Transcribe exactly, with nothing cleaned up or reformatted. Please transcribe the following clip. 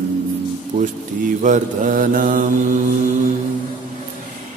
पुष्टिवर्धनम्।